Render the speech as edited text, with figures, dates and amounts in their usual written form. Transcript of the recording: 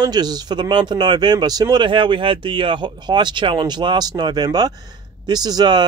Challenges for the month of November, similar to how we had the heist challenge last November. This is a